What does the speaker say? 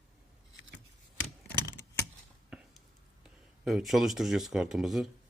Evet, çalıştıracağız kartımızı.